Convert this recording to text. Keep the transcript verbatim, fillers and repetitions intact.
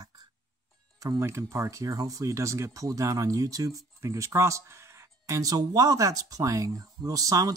From Linkin Park here. Hopefully it doesn't get pulled down on YouTube. Fingers crossed. And so while that's playing, we'll simultaneously